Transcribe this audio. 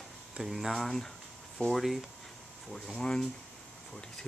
39, 40, 41, 42.